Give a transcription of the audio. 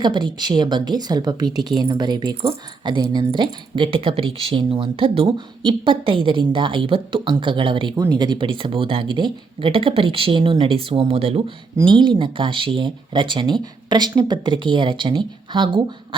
ಪರೀಕ್ಷೆಯ ಬಗ್ಗೆ ಸ್ವಲ್ಪ ಪೀಠಿಕೆಯನ್ನು ಬರೆಯಬೇಕು. ಅದೇನೆಂದರೆ, ಘಟಕ ಪರೀಕ್ಷೆ ಎನ್ನುವಂಥದ್ದು 25ರಿಂದ 50 ಅಂಕಗಳವರೆಗೂ ನಿಗದಿಪಡಿಸಬಹುದಾಗಿದೆ. ಘಟಕ ಪರೀಕ್ಷೆಯನ್ನು ನಡೆಸುವ ಮೊದಲು ನೀಲಿ ನಕಾಶೆಯ ರಚನೆ, ಪ್ರಶ್ನೆ ಪತ್ರಿಕೆಯ ರಚನೆ ಹಾಗೂ.